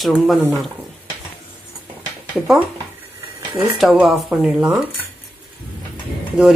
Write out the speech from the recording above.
ரொம்ப நல்லாயிருக்கும். இப்போ இது ஸ்டவ் ஆஃப் பண்ணிடலாம். இது ஒரு